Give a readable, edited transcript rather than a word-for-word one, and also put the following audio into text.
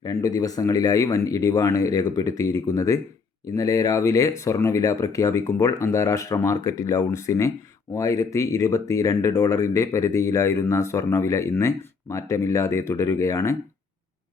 2 ദിവസങ്ങളിലായി വൻ ഇടിവാണ് രേഖപ്പെടുത്തിയിരിക്കുന്നത്. ഇന്നലെ രാവിലെ സ്വർണ്ണവില പ്രഖ്യാപിക്കുമ്പോൾ അന്താരാഷ്ട്ര മാർക്കറ്റിൽ ഔൺസിന് 3022 ഡോളറിന്റെ പരിധിയിലായിരുന്ന സ്വർണ്ണവില ഇന്ന് മാറ്റമില്ലാതെ തുടരുകയാണ്.